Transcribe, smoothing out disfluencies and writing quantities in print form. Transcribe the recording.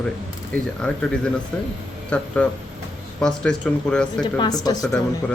এই যে আরেকটা ডিজাইন আছে, চারটা পাঁচটা স্টোন করে আছে, একটা পাঁচটা ডায়মন্ড করে।